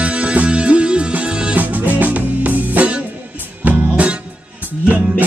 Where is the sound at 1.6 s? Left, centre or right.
Right.